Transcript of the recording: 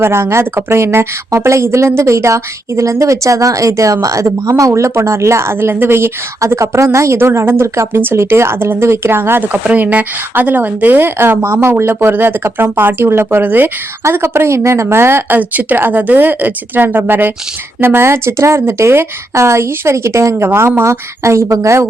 வராங்க. அதுக்கப்புறம் என்ன, மாப்பிள்ளை இதுலேருந்து வெயிடா, இதுலேருந்து வச்சாதான் இது அது மாமா உள்ளே போனார்ல அதுலேருந்து வெய், அதுக்கப்புறம் தான் ஏதோ நடந்திருக்கு அப்படின்னு சொல்லிட்டு அதுலேருந்து வைக்கிறாங்க. அதுக்கப்புறம் என்ன, அதில் வந்து மாமா உள்ளே போகிறது, அதுக்கப்புறம் பாட்டி உள்ளே போகிறது, அதுக்கப்புறம் என்ன நம்ம சித்ரா, அதாவது சித்ரான்ற மாதிரி நம்ம சித்ரா இருந்துட்டு ஈஸ்வரி கிட்ட இங்கே வாமா, இவங்க.